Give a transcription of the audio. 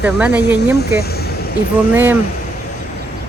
В мене є німки, і вони.